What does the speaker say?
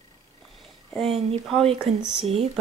And you probably couldn't see, but.